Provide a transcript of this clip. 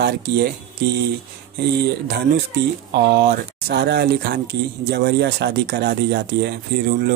किए कि धनुष की और सारा अली खान की जबरिया शादी करा दी जाती है। फिर उन लोग।